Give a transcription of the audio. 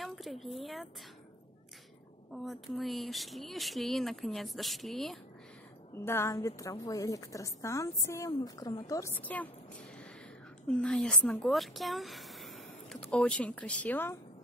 Всем привет! Вот мы шли, шли, наконец дошли до ветровой электростанции. Мы в Краматорске, на Ясногорке. Тут очень красиво.